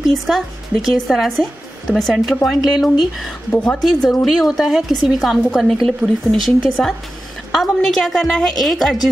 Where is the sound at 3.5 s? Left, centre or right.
Centre.